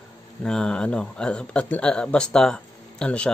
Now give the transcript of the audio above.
Na ano, basta ano siya.